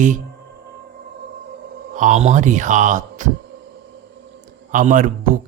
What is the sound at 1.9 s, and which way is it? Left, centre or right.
Speech, right.